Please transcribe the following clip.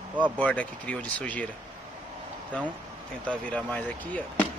Ó a borda que criou de sujeira. Então, tentar virar mais aqui, ó.